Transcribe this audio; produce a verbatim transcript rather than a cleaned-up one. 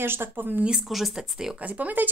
że tak powiem, nie skorzystać z tej okazji. Pamiętajcie,